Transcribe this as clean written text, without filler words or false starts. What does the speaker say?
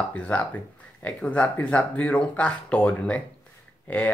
Zap Zap é que o Zap Zap virou um cartório, né?